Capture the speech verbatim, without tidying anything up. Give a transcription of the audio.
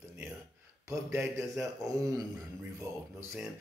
In there. Puff Daddy does our own revolt, you know what I'm saying?